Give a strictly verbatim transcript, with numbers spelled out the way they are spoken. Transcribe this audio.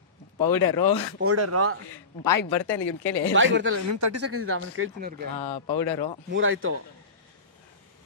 Powder. Powder. ಬಾಯಿಗೆ ಬರ್ತಾ ಇಲ್ಲ, ಇವ್ನು ಕೇಳಿ. ಬಾಯಿಗೆ ಬರ್ತಿಲ್ಲ. ನಿಮ್ ತರ್ಟಿ ಸೆಕೆಂಡ್ಸ್ ಇದೆ, ಆಮೇಲೆ ಕೇಳ್ತೀನಿ ಅವ್ರಿಗೆ. ಪೌಡರು. ಮೂರಾಯ್ತು.